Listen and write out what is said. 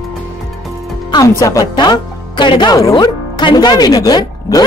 आमचा पत्ता कडगाव रोड, खंदावे नगर.